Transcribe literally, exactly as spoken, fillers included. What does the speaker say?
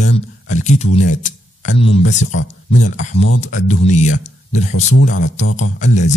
الكيتونات المنبثقة من الأحماض الدهنية للحصول على الطاقة اللازمة.